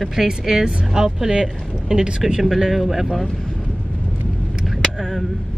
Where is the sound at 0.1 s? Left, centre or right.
Centre.